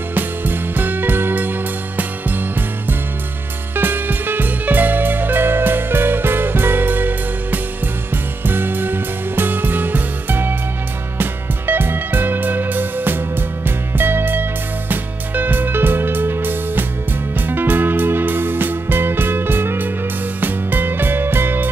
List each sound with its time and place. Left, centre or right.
0.1 s music: right
3.7 s music: right